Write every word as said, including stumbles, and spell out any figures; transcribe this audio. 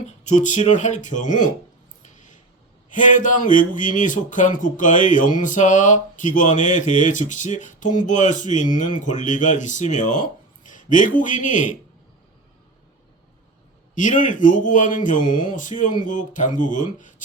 조치를 할 경우 해당 외국인이 속한 국가의 영사기관에 대해 즉시 통보할 수 있는 권리가 있으며, 외국인이 이를 요구하는 경우 수용국 당국은